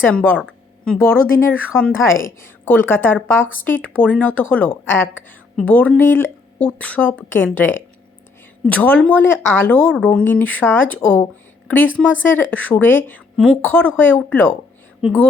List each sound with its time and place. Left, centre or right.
0.0 s a woman's voice: centre